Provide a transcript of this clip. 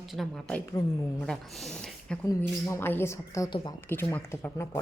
হচ্ছে না, মাথায় পুরো নোংরা। এখন মিনিমাম আজকে সপ্তাহ তো বাদ, কিছু মাখতে পারবো না।